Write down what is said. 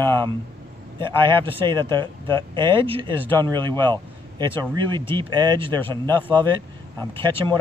I have to say that the edge is done really well. It's a really deep edge. There's enough of it. I'm catching what